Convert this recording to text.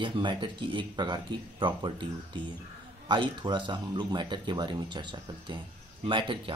यह मैटर की एक प्रकार की प्रॉपर्टी होती है। आइए थोड़ा सा हम लोग मैटर के बारे में चर्चा करते हैं। मैटर क्या?